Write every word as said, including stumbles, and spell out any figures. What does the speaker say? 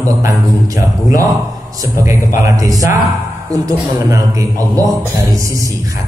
Tanggung jawab kula sebagai kepala desa untuk mengenal ke Allah dari sisi hati.